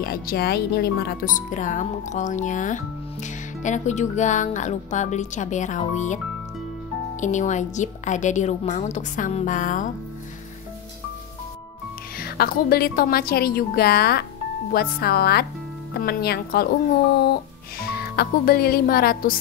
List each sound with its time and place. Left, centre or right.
0.0 s a woman's voice: left
7.2 s a woman's voice: left
12.2 s speech: left